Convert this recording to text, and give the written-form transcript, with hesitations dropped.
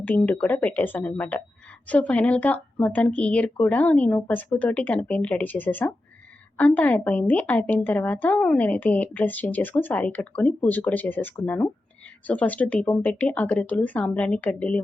దిండు కూడా పెట్టేశాను అనమాట. సో ఫైనల్గా మొత్తానికి ఈ ఇయర్ కూడా నేను పసుపుతోటి గణపయ్యని రెడీ చేసేసా. అంతా అయిపోయింది. అయిపోయిన తర్వాత నేనైతే డ్రెస్ చేంజ్ చేసుకొని శారీ కట్టుకొని పూజ కూడా చేసేసుకున్నాను. సో ఫస్ట్ దీపం పెట్టి అగరత్తులు, సాంబ్రాణి కడ్డీలు.